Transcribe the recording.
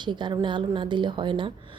সেই কারণে আলু না দিলে হয় না।